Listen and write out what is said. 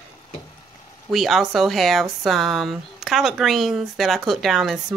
We also have some collard greens that I cooked down and